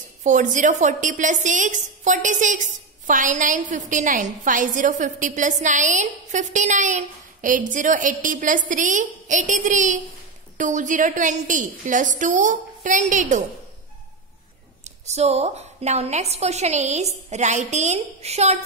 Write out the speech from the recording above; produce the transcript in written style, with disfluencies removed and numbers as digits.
4 0 40 plus 6 46, 5 9 59, 5 0 50 plus 9 59, 8 0 80 plus 3 83, 2 0 20 plus 2 22. So now next question is write in short.